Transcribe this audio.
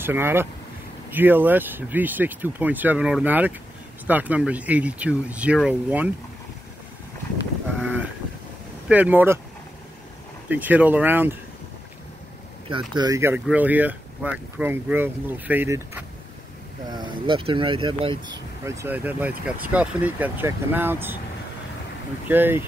Sonata GLS V6 2.7 automatic. Stock number is 8201. Bad motor. Things hit all around. You got a grill here, black and chrome grill, a little faded. Left and right headlights, right side headlights got a scuff in it. Got to check the mounts. Okay.